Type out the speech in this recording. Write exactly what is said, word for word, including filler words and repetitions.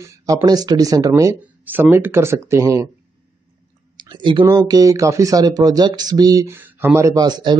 अपने study centre में submit कर सकते हैं। इग्नू के काफ़ी सारे प्रोजेक्ट्स भी हमारे पास।